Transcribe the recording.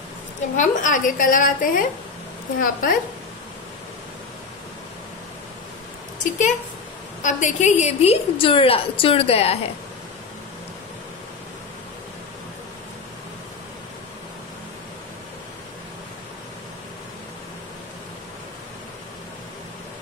अब हम आगे का लगाते हैं यहाँ पर, ठीक है। अब देखिए ये भी जुड़ गया है।